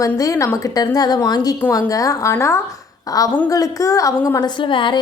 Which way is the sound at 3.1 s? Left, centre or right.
Left.